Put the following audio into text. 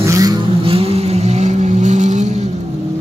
(no speech)